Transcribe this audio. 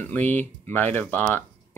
Might have bought.